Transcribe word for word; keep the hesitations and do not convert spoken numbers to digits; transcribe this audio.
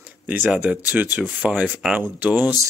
These are the two to five outdoors.